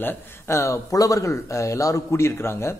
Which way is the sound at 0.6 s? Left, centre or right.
Left.